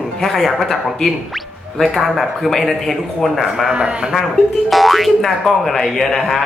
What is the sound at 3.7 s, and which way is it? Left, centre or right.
Speech, centre.